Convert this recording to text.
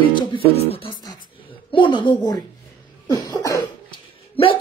Picture before this matter start. Mona no worry. Make.